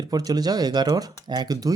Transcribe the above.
এরপর চলে যাও 11-র 1 2।